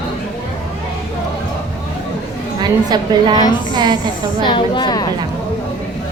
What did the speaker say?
มันสำปะหลังค่ะ คาสซาวา มันสำปะหลัง